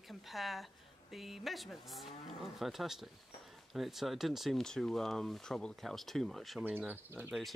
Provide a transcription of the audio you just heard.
Compare the measurements. Oh, fantastic. And it didn't seem to trouble the cows too much. I mean, they